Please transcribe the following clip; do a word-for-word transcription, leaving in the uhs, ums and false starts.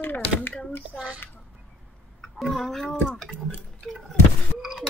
兩羹砂糖，然後撈勻。